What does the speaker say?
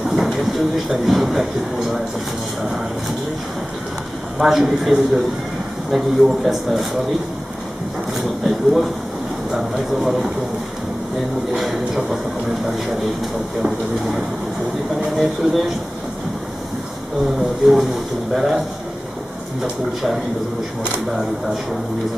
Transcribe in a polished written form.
A mérkőzést, el is büntettük volna, lehetett volna akár 3-0 is. A második félidőt megint jól kezdte a Fradi, rúgott egy gólt, utána megzavarodtunk. Én úgy érzem, hogy a csapatnak a mentális erejét mutatja, hogy a végén meg tudtuk fordítani a mérkőzést. Jól nyúltunk bele, mind a Kulcsár, mind az Uros Marci beállítása, úgy érzem,